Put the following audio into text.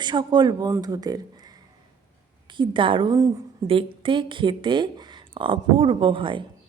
সকল বন্ধুদের। কি দারুণ দেখতে, খেতে অপূর্ব হয়।